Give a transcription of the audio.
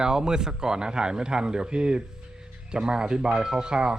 แล้วมืดซะก่อนนะถ่ายไม่ทันเดี๋ยวพี่ จะมาอธิบายคร่าวๆ